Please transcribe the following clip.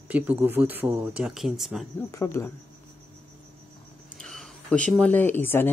People go vote for their kinsman. No problem. Oshimhole is an